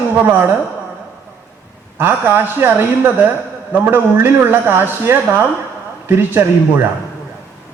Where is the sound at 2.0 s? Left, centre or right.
Right.